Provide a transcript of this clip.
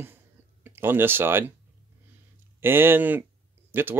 On this side, and get to work.